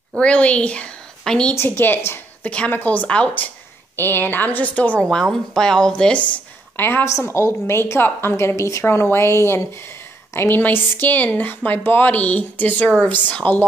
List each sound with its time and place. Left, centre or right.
0.2 s a woman's voice: centre
1.5 s a woman's voice: left
3.9 s a woman's voice: left
5.0 s speech: centre
6.8 s a woman's voice: left
7.1 s a woman's voice: left